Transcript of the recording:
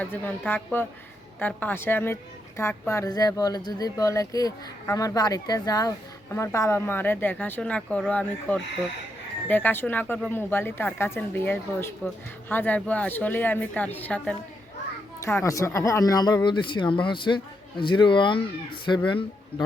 জীবন থাকবো, তার পাশে আমি থাকবো। আর যে বলে, যদি বলে কি আমার বাড়িতে যাও, আমার বাবা মারে দেখাশোনা করো, আমি করবো, দেখাশোনা করবো, মোবাইলে তার কাছে বিয়ে বসবো। হাজার বয়স হলেই আমি তার সাথে থাকবো। আচ্ছা আপা, আমি নাম্বার বলে দিচ্ছি। নাম্বার হচ্ছে 017।